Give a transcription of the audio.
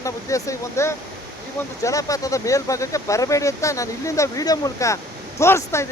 ಉದ್ದೇಶ ಈ ಒಂದೇ, ಈ ಒಂದು ಜಲಪಾತದ ಮೇಲ್ಭಾಗಕ್ಕೆ ಬರಬೇಡಿ ಅಂತ ನಾನು ಇಲ್ಲಿಂದ ವಿಡಿಯೋ ಮೂಲಕ ತೋರಿಸ್ತಾ ಇದ್ದೀನಿ.